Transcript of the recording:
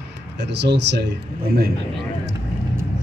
Let us all say, Amen. Amen.